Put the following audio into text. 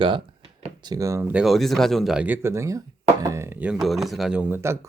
지금 내가 어디서 가져온 줄 알겠거든요. 예, 영도 어디서 가져온 건 딱.